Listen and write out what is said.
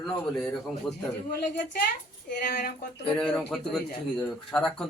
বলে এরকম করতে হবে। বলে গেছে, এরম এরম করতে এরকম এরকম করতে করতে ঠিক হয়ে যাবে সারাক্ষণ।